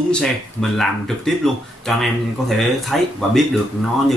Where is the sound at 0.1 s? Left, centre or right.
Centre.